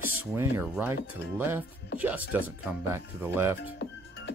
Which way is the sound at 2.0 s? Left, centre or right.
Centre.